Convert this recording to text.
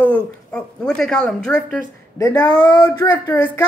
What they call them, drifters? The no drifter is coming.